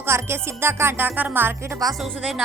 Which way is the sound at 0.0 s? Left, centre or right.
Right.